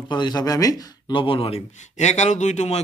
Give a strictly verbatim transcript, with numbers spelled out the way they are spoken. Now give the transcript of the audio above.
উৎপাদক হিচাপে আমি ল'ব নোৱাৰিম। এক আৰু দুইটো মই।